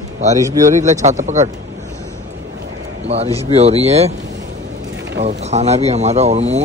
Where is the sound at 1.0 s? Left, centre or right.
Right.